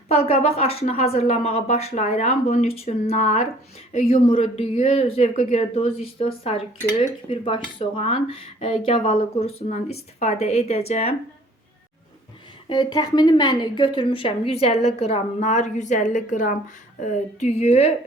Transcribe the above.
Balqabaq aşını hazırlamağa başlayıram. Bunun üçün nar, yumru düyü, zövqə görə duz, istot, sarı kök, bir baş soğan, gavalı qurusundan istifadə edəcəm. Təxmini mən götürmüşəm 150 qram nar, 150 qram düyü.